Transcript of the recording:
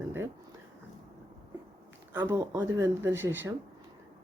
അപ്പോൾ അത് വെന്തതിന് ശേഷം.